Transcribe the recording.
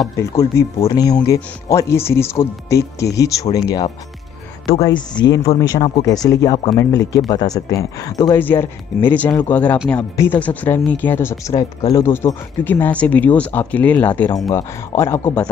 आप बिल्कुल भी बोर नहीं होंगे और ये सीरीज़ को देख के ही छोड़ेंगे आप। तो गाइज़ ये इन्फॉर्मेशन आपको कैसे लगी आप कमेंट में लिख के बता सकते हैं। तो गाइज़ यार मेरे चैनल को अगर आपने अभी तक सब्सक्राइब नहीं किया है तो सब्सक्राइब कर लो दोस्तों, क्योंकि मैं ऐसे वीडियोस आपके लिए लाते रहूँगा। और आपको बता